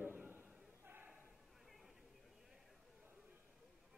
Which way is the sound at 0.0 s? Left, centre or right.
Right.